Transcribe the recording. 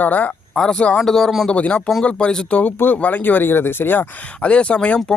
அரசு ஆண்டுதோறும் வந்து பார்த்திங்கன்னா பொங்கல் பரிசு தொகுப்பு வழங்கி வருகிறது. சரியா? அதே சமயம்.